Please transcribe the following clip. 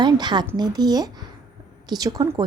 ঢাকনি দিয়ে কিছুক্ষণ।